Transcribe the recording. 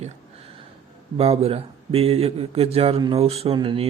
Babra 1990.